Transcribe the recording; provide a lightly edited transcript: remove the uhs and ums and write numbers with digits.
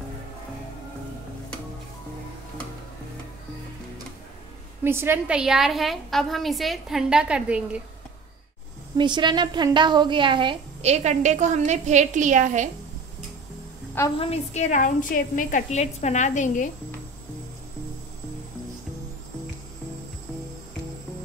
मिश्रण तैयार है। अब हम इसे ठंडा कर देंगे। मिश्रण अब ठंडा हो गया है। एक अंडे को हमने फेंट लिया है। अब हम इसके राउंड शेप में कटलेट्स बना देंगे।